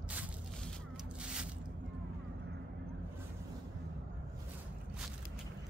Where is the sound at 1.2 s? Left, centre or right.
Centre.